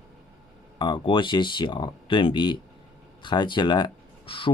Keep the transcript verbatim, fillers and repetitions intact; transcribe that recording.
耳郭写小，顿笔抬起来竖。